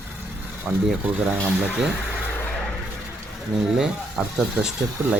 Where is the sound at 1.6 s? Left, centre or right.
Centre.